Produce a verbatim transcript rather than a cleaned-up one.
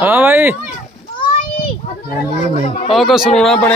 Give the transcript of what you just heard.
हाँ भाई, और को सलूना बने।